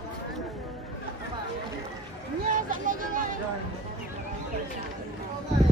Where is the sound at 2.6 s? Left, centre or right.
Right.